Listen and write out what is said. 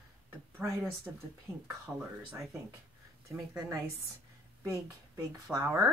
The brightest of the pink colors, I think, to make the nice big, big flower.